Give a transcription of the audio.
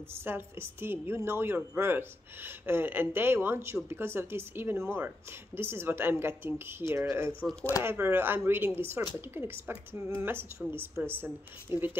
Self-esteem, you know your worth, and they want you because of this even more. This is what I'm getting here for whoever I'm reading this for, but you can expect a message from this person, invitation.